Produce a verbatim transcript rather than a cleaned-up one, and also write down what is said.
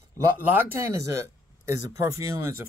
L'Occitane is a is a perfume, it's a